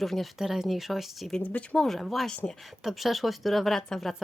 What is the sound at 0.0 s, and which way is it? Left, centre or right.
Speech, centre.